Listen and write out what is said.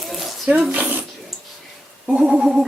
Chubs.